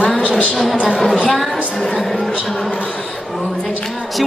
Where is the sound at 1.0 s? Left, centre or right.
Centre.